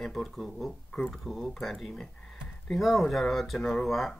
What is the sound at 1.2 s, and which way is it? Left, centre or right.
Speech, centre.